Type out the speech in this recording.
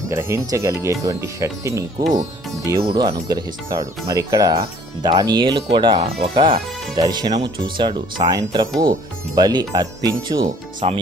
గ్రహించగలిగేటువంటి శక్తి నీకు దేవుడు అనుగ్రహిస్తాడు. మరి ఇక్కడ దానియేలు కూడా ఒక దర్శనము చూశాడు. సాయంత్రపు బలి అర్పించు సమయం.